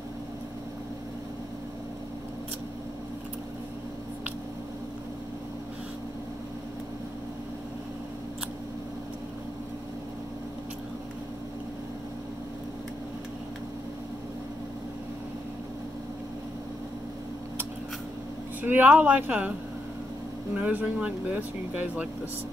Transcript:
So do y'all like a nose ring like this, or you guys like this?